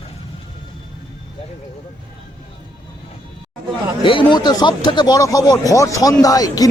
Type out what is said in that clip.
এই মুহূর্তে সব থেকে বড় খবর, ভর সন্ধ্যায় কি।